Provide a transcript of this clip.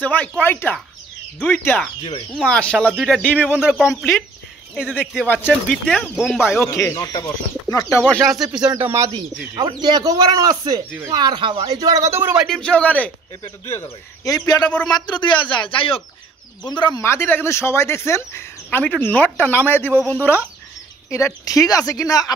ভাই কয়টা? দুইটা। মাশাআল্লাহ, দুইটা ডিমই বন্ধুরা কমপ্লিট। এই যে দেখতে পাচ্ছেন বিতে বোম্বাই। ওকে, নটটা বসা আছে, পিছনেটা মাদি, আবার ট্যাগও বাড়ানো আছে। আর হাওয়া। এই জোড়া কত বড় ভাই ডিম সহকারে? এই পেয়ারটা 2000 ভাই। এই পেয়ারটা বড় মাত্র 2000। যাই হোক বন্ধুরা, মাদিটা কিন্তু সবাই দেখছেন, আমি একটু নটটা নামাই দিব বন্ধুরা, এটা ঠিক আছে কিনা।